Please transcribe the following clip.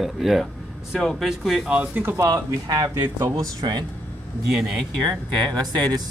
Yeah. So basically, think about we have the double strand DNA here. Okay, let's say this.